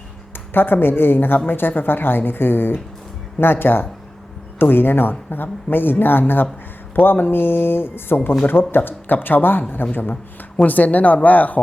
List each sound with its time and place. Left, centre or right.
0.5 s speech: left
10.6 s speech: left